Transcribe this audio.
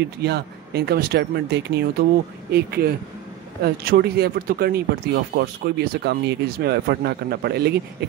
या income statement देखनी हो तो वो एक छोटी सी एफर्ट तो करनी पड़ती है। ऑफ कोर्स कोई भी ऐसा काम नहीं है कि जिसमें एफर्ट ना करना पड़े, लेकिन एक।